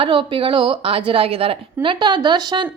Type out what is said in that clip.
ಆರೋಪಿಗಳು ಹಾಜರಾಗಿದ್ದಾರೆ. ನಟ ದರ್ಶನ್.